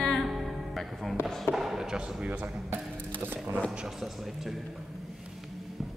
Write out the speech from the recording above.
Microphone, just adjust it a wee second. Just gonna adjust this light too.